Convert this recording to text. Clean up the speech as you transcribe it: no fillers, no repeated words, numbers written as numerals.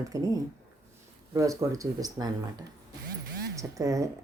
అందుకని రోజు కూడా చూపిస్తున్నాను అనమాట. చక్కగా.